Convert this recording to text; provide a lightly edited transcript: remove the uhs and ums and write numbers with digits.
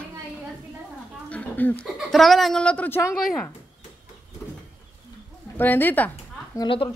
Trábela en el otro chongo, hija. Prendita, en el otro.